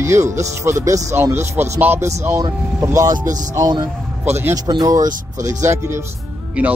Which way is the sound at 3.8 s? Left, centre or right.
Right.